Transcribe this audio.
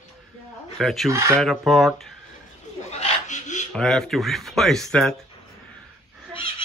That chewed that apart. I have to replace that.